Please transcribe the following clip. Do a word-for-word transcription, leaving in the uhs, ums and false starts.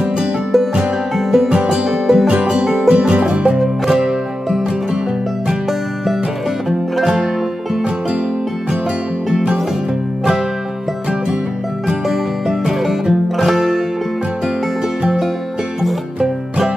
(no speech)